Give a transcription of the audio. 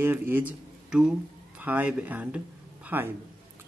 Is 2, 5 and 5.